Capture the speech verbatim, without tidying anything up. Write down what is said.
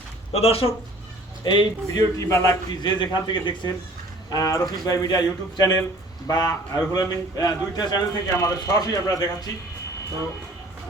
তো দর্শক, এই ভিডিওটি বা লাইভটি যে যেখান থেকে দেখছেন, আহ, রফিক ভাই media YouTube channel বা রুহুল আমিন, আহ, দুইটা চ্যানেল থেকে আমাদের সরাসরি আমরা দেখাচ্ছি। তো।